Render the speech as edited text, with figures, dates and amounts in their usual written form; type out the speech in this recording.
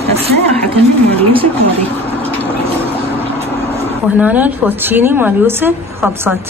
هسه راح أكمل مال يوسف هذه. وهنا الفوتشيني مال يوسف خلصت.